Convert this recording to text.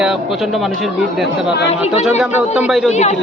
প্রচন্ড মানুষের ভিড় দেখতে পারলাম। তো সঙ্গে আমরা উত্তম ভাইরও দেখি।